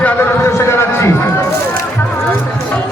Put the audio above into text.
তাদের উদ্দেশ্যে জানাচ্ছি।